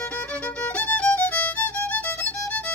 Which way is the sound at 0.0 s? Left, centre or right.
Centre.